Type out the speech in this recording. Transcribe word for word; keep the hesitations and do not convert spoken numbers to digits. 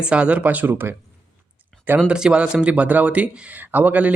सहा हजार पाचशे रुपये. त्यानंतरची बाजार समिती भद्रावती, आवक आलेली.